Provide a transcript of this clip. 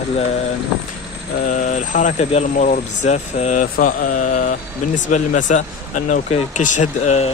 الحركة ديال المرور بزاف. فبالنسبه للمساء انه كيشهد.